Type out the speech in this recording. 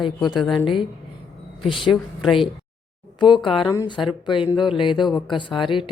అయిపోతుందండి fish fry. ఉప్పు కారం సరిపోయిందో లేదో ఒక్కసారి.